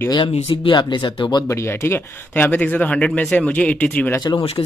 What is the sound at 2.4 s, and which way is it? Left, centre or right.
Speech, left.